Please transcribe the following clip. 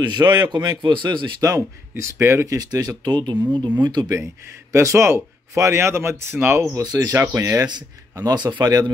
Joia, como é que vocês estão? Espero que esteja todo mundo muito bem. Pessoal, farinhada medicinal, vocês já conhecem. A nossa farinhada